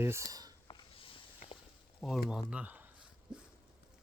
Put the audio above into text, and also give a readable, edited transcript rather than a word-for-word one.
Ormanda.